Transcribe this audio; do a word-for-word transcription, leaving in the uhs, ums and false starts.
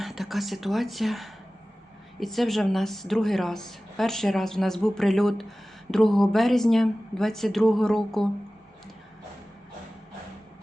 Така ситуація. І це вже в нас другий раз. Перший раз у нас був прильот другого березня двадцять другого року.